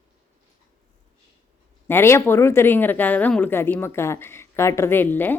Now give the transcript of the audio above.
நிறையா பொருள் தெரியுங்கிறக்காக தான் உங்களுக்கு அதிகமாக காட்டுறதே இல்லை.